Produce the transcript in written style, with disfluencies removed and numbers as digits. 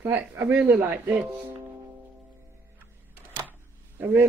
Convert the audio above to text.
Like, I really like this. I really